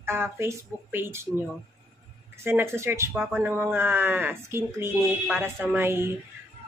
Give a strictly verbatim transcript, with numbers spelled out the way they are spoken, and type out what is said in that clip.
uh, Facebook page nyo. Kasi nagsa-search po ako ng mga skin clinic para sa may